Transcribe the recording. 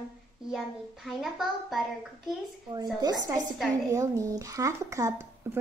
Yummy pineapple butter cookies. For this recipe, we'll need half a cup.